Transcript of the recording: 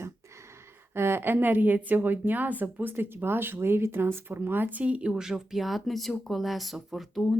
Енергія цього дня запустить важливі трансформації, і вже в п'ятницю колесо фортуни.